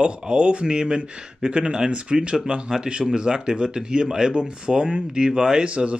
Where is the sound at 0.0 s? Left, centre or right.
Right.